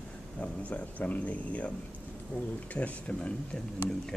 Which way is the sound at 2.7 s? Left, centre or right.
Left.